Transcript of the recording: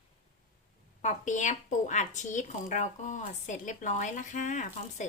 ปอเปี๊ยะปูอัดชีสของเราก็เสร็จเรียบร้อยแล้วค่ะ พร้อมเสิร์ฟ